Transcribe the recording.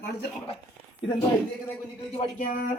കാണിച്ചു നോക്കട്ടെ. ഇതെന്താ എഴുതിയേക്കുന്നത് കുഞ്ഞിക്കിളിക്ക് പഠിക്കാൻ?